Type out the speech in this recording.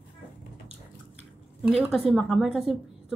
Hindi ko kasi makamay kasi.